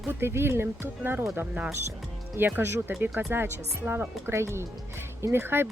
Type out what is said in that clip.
Бути вільним тут народом нашим. Я кажу тобі, козаче, слава Україні! І нехай.